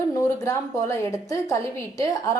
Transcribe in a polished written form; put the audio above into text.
100 gram போல் எடுத்து கழுவிட்டு அரை